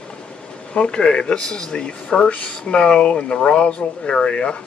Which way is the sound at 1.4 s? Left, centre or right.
Left.